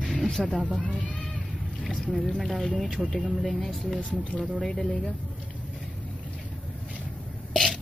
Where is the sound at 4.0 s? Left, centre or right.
Left.